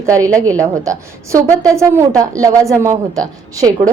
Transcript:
शिकारीला गेला होता. सोबत त्याचा मोठा लवाजमा होता. शेकडो.